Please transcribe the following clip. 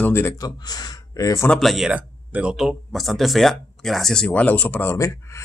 Un directo. Fue una playera de Doto, bastante fea. Gracias, igual, la uso para dormir.